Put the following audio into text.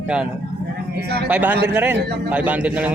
Yan. 500 na rin. 500 na lang.